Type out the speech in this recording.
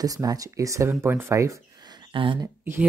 this match a 7.5, and he